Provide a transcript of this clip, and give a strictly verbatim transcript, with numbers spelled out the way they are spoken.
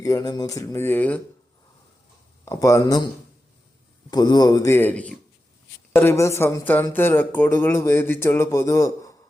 മുസ്ലിം league. അപ്പോൾ അന്നും പൊതു അവധിയായിരിക്കും. അറിവ്, സംസ്ഥാനത്തെ റെക്കോർഡുകൾ ഭേദിച്ചുള്ള പൊതു.